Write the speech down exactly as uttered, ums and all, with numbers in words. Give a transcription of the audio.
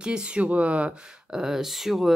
Sur, euh, euh, sur.